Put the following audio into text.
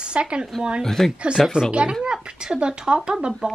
Second one, I think 'cause definitely. It's getting up to the top of the